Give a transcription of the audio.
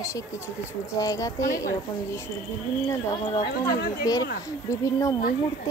কিছু কিছু জায়গাতে এরকম যিশুর বিভিন্ন রকম রূপের বিভিন্ন মুহূর্তে।